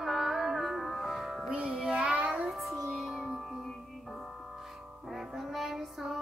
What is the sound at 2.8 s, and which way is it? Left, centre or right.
Music, centre.